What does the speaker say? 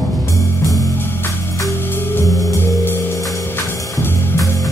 (no speech)